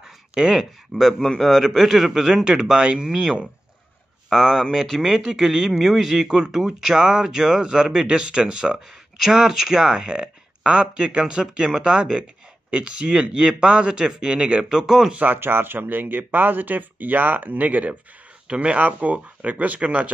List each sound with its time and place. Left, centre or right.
0.3 s speech: centre
1.4 s a man's voice: centre
4.3 s a man's voice: centre
14.8 s speech: centre
15.1 s speech: right